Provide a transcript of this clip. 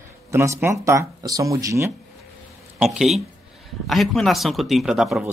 Transplantar essa mudinha, ok? A recomendação que eu tenho para dar para